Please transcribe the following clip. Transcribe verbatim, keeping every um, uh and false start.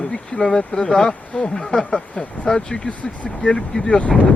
Bir kilometre daha. Sen çünkü sık sık gelip gidiyorsun.